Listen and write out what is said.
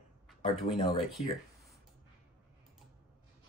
Arduino right here.